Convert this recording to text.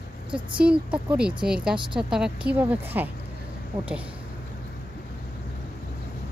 তো চিন্তা করি যে এই গাছটা তারা কিভাবে খায় উঠে।